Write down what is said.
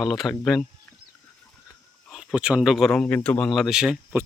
ভালো থাকবেন। প্রচণ্ড গরম কিন্তু বাংলাদেশে।